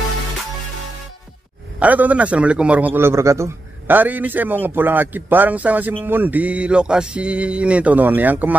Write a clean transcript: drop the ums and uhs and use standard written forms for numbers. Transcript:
Halo teman-teman, assalamualaikum warahmatullahi wabarakatuh. Hari ini saya mau ngepulang lagi bareng sama si Mumun di lokasi ini teman-teman. Yang